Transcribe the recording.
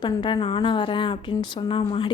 பண்ணுறேன், நானும் வரேன் அப்படின்னு சொன்னால் மாடி.